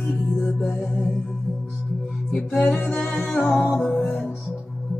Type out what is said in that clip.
The best. You're better than all the rest.